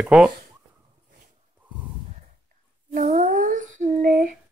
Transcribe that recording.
Kvar.